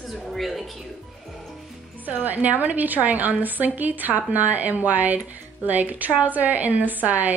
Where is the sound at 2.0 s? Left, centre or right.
Right.